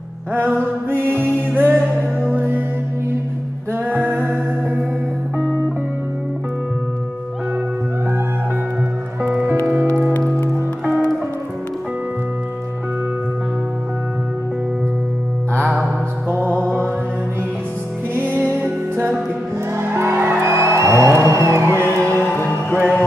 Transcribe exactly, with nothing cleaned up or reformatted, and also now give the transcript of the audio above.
I will be there when you die. I was born in East Kentucky, home where the grass.